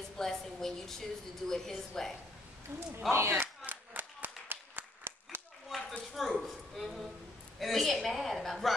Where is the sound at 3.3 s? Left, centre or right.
Right.